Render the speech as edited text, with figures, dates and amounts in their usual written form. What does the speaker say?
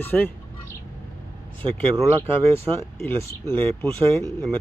Se quebró la cabeza y le